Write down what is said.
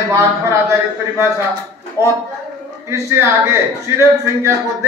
भाग पर आधारित परिभाषा, और इससे आगे सिर्फ संख्या को।